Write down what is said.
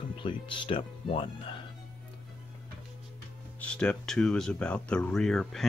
Complete step 1. Step 2 is about the rear panel.